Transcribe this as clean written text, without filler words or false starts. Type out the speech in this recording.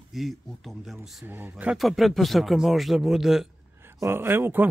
I u tom delu su Kakva pretpostavka se nalaze. možda bude, evo u kom